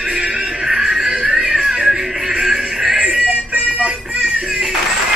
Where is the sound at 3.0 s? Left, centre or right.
Right.